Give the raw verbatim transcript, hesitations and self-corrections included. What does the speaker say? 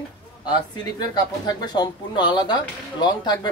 আর স্লিপের কাপড় থাকবে সম্পূর্ণ আলাদা, লং থাকবে।